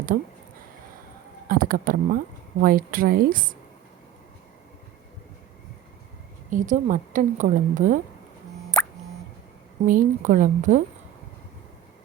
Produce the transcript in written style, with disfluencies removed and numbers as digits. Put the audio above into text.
அதுக்கப்புறமா white rice, இது mutton குழம்பு, மீன் குழம்பு.